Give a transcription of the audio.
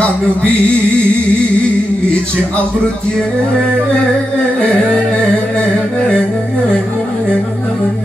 Am iubit ce am vrut eu.